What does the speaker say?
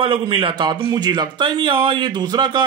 वालों को मिला था। तो मुझे लगता है यहाँ ये दूसरा कार।